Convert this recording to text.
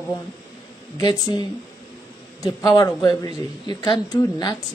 Getting the power of God every day. You can't do nothing.